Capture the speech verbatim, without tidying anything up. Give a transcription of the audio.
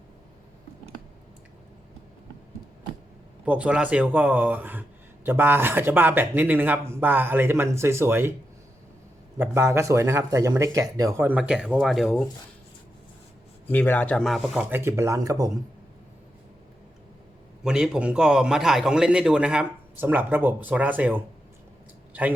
พวกโซลาร์เซลล์ก็ จะบ้า จะบ้าแบตนิดนึงนะครับ บ้าอะไรที่มันสวยๆ busbar ก็สวยนะครับ แต่ยังไม่ได้แกะเดี๋ยวค่อยมาแกะเพราะว่าเดี๋ยว มีเวลาจะมาประกอบ Active Balance ครับผม วันนี้ผมก็มาถ่ายของเล่นให้ดูนะครับสำหรับระบบโซลาร์เซลล์ ใช้